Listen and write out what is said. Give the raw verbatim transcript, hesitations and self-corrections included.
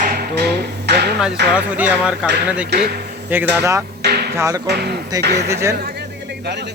তো দেখুন, আজ সরাসরি আমার কারখানা থেকে এক দাদা ঝাড়খণ্ড থেকে এসেছেন।